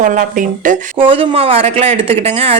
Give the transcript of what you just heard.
போடலாம் அப்படின்ட்டு கோதுமை மாவு 1/2 கிலோ எடுத்துக்கிட்டேங்க.